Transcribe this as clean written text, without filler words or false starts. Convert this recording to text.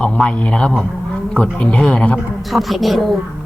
ของไมค์นะครับผม กด enter นะครับ Context menu.